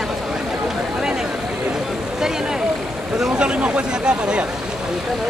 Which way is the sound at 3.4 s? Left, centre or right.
Right.